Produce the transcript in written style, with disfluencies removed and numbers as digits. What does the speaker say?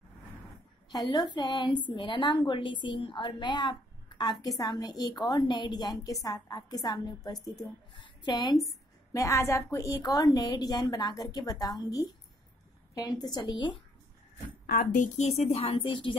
Hello friends, मेरा नाम गोल्डी सिंह और मैं आपके सामने एक और नए डिज़ाइन के साथ आपके सामने उपस्थित हूँ। फ्रेंड्स, मैं आज आपको एक और नए डिज़ाइन बना करके बताऊंगी। फ्रेंड्स, तो चलिए आप देखिए इसे ध्यान से, इस डिज़ाइन।